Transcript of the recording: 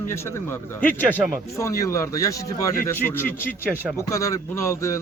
Yaşadın mı abi daha? Hiç yaşamadım. Son yıllarda yaş itibariyle de soruyorum. Hiç yaşamadım. Bu kadar bunaldığın,